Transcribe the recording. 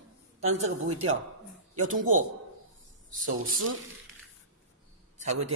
但是这个不会掉，要通过手撕才会掉。